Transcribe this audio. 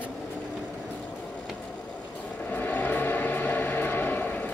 (no speech)